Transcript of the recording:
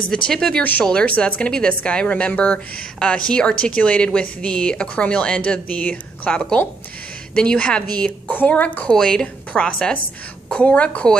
The tip of your shoulder, so that's going to be this guy. Remember, he articulated with the acromial end of the clavicle. Then you have the coracoid process. Coracoid.